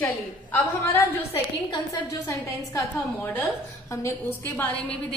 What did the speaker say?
चलिए अब हमारा जो सेकंड कंसेप्ट जो सेंटेंस का था मॉडल, हमने उसके बारे में भी।